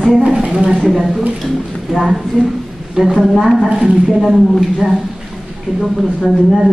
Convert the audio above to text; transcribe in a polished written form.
Buonasera a tutti, grazie. Bentornata a Michela Murgia, che dopo lo straordinario